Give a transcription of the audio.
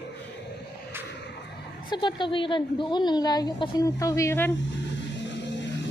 Sa batawiran? Doon, ang layo kasi ng tawiran.